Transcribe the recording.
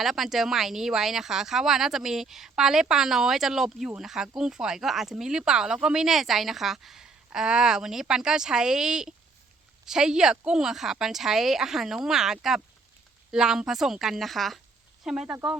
แล้วปันเจอใหม่นี้ไว้นะคะคาดว่าน่าจะมีปลาเล็กปลาน้อยจะหลบอยู่นะคะ กุ้งฝอยก็อาจจะมีหรือเปล่าเราก็ไม่แน่ใจนะคะ วันนี้ปันก็ใช้เหยื่อกุ้งอะค่ะ ปันใช้อาหารน้องหมากับ ลำผสมกันนะคะ ใช่ไหมตากล้อง?